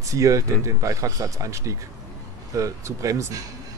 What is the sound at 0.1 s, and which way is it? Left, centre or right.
Speech, right.